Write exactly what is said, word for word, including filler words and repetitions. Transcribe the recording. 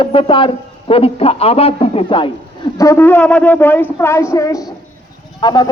যোগ্যতার পরীক্ষা আবার দিতে চাই। যদিও আমাদের বয়স প্রায় শেষ, আমাদের।